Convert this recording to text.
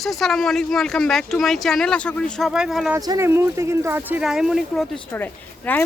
আসসালামু আলাইকুম, welcome back to my channel. আশা করি সবাই ভালো আছেন। এই মুহূর্তে কিন্তু আছি রায়মণি ক্লথ স্টোরে।